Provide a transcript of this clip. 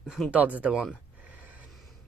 That's the one.